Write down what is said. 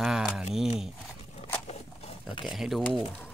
นี่ เดี๋ยวแกะให้ดู